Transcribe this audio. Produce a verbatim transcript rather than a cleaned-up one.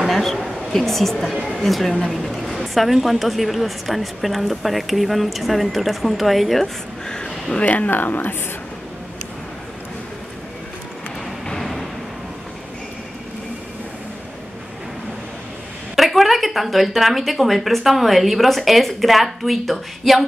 Que exista dentro de una biblioteca. ¿Saben cuántos libros los están esperando para que vivan muchas aventuras junto a ellos? Vean nada más. Recuerda que tanto el trámite como el préstamo de libros es gratuito y aunque